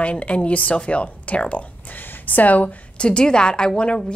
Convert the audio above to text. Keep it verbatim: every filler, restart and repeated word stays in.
And you still feel terrible. So to do that, I wanna